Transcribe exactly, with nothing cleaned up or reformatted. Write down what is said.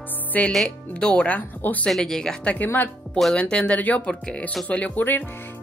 se le dora o se le llega hasta quemar. Puedo entender yo porque eso suele ocurrir.